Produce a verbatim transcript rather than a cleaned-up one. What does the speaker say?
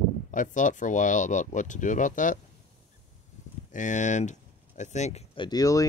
I've thought for a while about what to do about that, and I think ideally